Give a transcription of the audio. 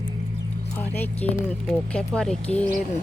พอได้กินปลูกแค่พอได้กิน